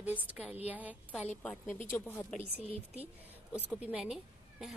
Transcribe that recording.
Harvest कर लिया है। वाले पॉट में भी जो बहुत बड़ी सी लीफ थी उसको भी मैंने।